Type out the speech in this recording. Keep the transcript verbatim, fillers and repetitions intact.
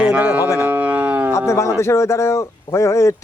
ওয়েদারে হবে না। আপনি বাংলাদেশের ওয়েদারে হয়ে হয়ে।